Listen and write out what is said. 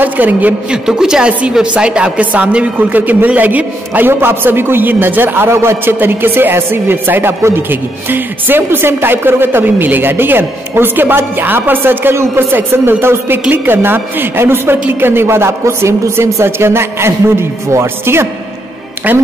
Search करेंगे तो कुछ ऐसी वेबसाइट आपके सामने भी खुल करके मिल जाएगी। I hope आप सभी को ये नजर आ रहा होगा अच्छे तरीके से, ऐसी वेबसाइट आपको दिखेगी। Same to same type करोगे तभी मिलेगा, ठीक है। और उसके बाद यहाँ पर सर्च का जो ऊपर सेक्शन मिलता है उस पर क्लिक करना एंड उस पर क्लिक करने के बाद आपको same to same search करना है एम रिवॉर्ड्स, ठीक है। एम।